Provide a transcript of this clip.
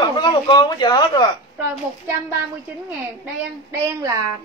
Nó có một con mới chờ hết rồi. Rồi 139 ngàn, đen, đen là.